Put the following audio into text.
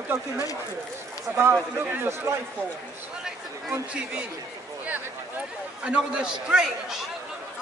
Documentaries about luminous life forms on TV and all the strange.